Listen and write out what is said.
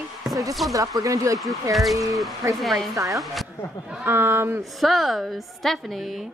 So just hold it up. We're going to do Drew Carey, Price is Right style. So, Stephanie.